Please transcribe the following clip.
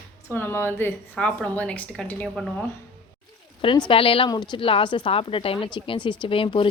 So நம்ம வந்து சாப்பிடும்போது நெக்ஸ்ட் கண்டினியூ பண்ணுவோம். ஃப்ரெண்ட்ஸ், வேலையெல்லாம் முடிச்சுட்டு லாஸ்ட்டு சாப்பிட்ற டைமில் சிக்கன் 65 பொரிச்சு.